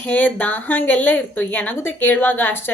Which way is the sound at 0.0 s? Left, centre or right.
Centre.